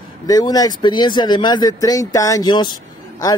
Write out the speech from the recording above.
De una experiencia de más de 30 años.